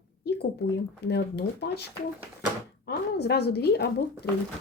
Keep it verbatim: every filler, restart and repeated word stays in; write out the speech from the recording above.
І купуємо не одну пачку, а зразу дві або три.